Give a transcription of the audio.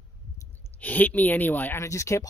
Hit me anyway. And it just kept